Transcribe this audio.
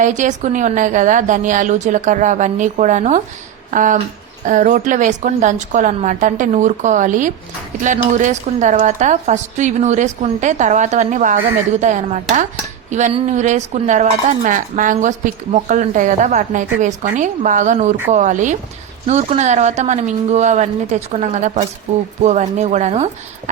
Fry చేసుకుని ఉన్నాయి కదా ధనియాలు, జీలకర్ర అవన్నీ కూడాను రోట్లో వేసుకొని దంచుకోవాలన్నమాట. అంటే నూరుకోవాలి. ఇట్లా నూరేసుకున్న తర్వాత ఫస్ట్ ఇవి నూరేసుకుంటే తర్వాత అవన్నీ బాగా మెదుగుతాయి అనమాట. ఇవన్నీ నూరేసుకున్న తర్వాత మ్యాంగోస్ పిక్ మొక్కలు ఉంటాయి కదా, వాటిని అయితే వేసుకొని బాగా నూరుకోవాలి. నూరుకున్న తర్వాత మనం ఇంగువ అవన్నీ తెచ్చుకున్నాం కదా, పసుపు, ఉప్పు అవన్నీ కూడాను.